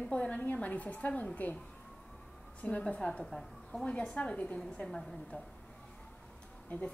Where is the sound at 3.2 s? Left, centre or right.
Centre.